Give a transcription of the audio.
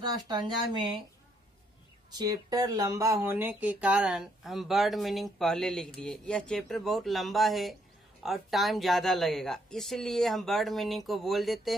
Stanza में chapter लंबा होने के कारण हम वर्ड मीनिंग पहले लिख दिए। यह चैप्टर बहुत लंबा है और टाइम ज़्यादा लगेगा, इसलिए हम वर्ड मीनिंग को बोल देते।